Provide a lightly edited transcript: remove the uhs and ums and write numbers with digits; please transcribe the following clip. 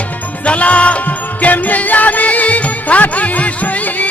জ্বালা কেমনে আমি থাকি।